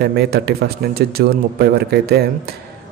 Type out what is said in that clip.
మే 31 నుంచి జూన్ 30 వరకు అయితే.